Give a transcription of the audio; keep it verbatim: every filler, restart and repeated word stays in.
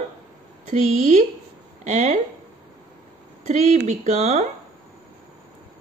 three and three become.